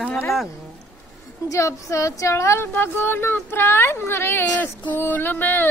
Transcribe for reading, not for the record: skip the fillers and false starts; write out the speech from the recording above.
जब से चढ़ल भगोना प्राइमरी स्कूल में।